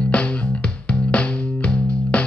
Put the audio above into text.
(no speech)